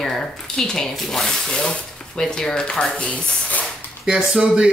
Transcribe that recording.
Your keychain if you wanted to, with your car keys. Yeah, so the